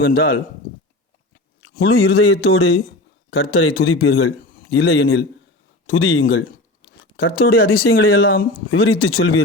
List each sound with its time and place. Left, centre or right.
0.0 s speech: left
1.8 s a man's voice: left
7.2 s speech: left
8.7 s speech: left